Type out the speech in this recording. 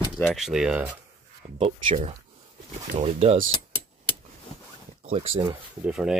It's actually a boat chair. And what it does, it clicks in different